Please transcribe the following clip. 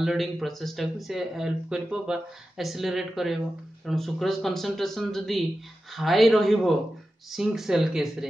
Unloading ପ୍ରୋସେସଟାକୁ ସେ help କରିବ ବା ଆସିଲରେଟ୍ କରାଇବ। ତେଣୁ ସୁକ୍ରୋଜ କନସେନ୍ଟ୍ରେସନ୍ ଯଦି ହାଇ ରହିବ ସିଙ୍କ ସେଲ୍ କେସ୍ରେ।